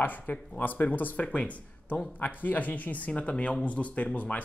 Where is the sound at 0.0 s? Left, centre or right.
Left.